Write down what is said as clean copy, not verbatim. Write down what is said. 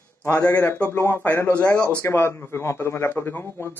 वहाँ जाके लैपटॉप लूँगा, फाइनल हो जाएगा। उसके बाद मैं फिर वहाँ पे तुम्हें लैपटॉप दिखाऊंगा कौन।